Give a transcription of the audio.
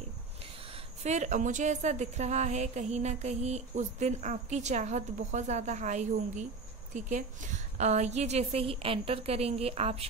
फिर मुझे ऐसा दिख रहा है कहीं ना कहीं उस दिन आपकी चाहत बहुत ज़्यादा हाई होंगी, ठीक है। ये जैसे ही एंटर करेंगे आप।